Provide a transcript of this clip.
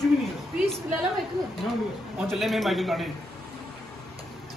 Piece ले लै इक। हून चले में माइकल गाने।